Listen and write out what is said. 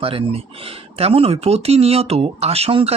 পারেননি। তেমনই প্রতিনিয়ত আশঙ্কা।